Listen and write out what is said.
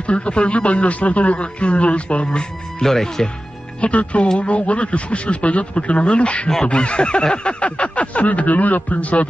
I capelli, mi ha incastrato l'orecchio dentro le spalle. Le orecchie. Ho detto: no, guarda che forse hai sbagliato perché non è l'uscita questa. Si vede che lui ha pensato.